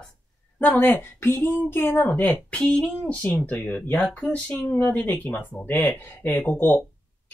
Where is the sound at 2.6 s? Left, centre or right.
Centre.